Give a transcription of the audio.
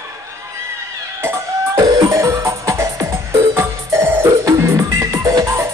(no speech)